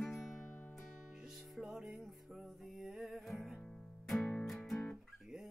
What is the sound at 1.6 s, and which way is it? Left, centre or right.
Music, centre.